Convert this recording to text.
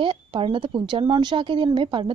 පරිණත පුංචි අන්මානු ශාකයේ තියෙන මේ පරිණත.